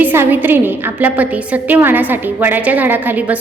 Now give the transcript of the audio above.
सावित्रीने आपला पती सत्यवानासाठी वडाच्या झाडाखाली.